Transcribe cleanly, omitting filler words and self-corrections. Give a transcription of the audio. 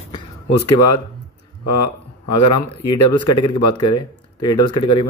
उसके बाद अगर हम EWS category की बात करें तो EWS category में।